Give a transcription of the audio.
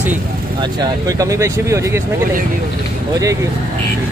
अच्छा, कोई कमी पेशी भी हो जाएगी इसमें कि नहीं? हो जाएगी।